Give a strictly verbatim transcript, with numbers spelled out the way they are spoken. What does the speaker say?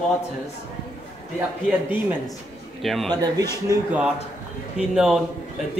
Waters, they appear demons. Demon. But the Vishnu god, he known the.